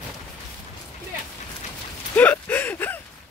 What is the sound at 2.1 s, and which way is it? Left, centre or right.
Gasp, left.